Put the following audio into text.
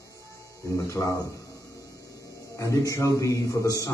In the cloud. And it shall be for the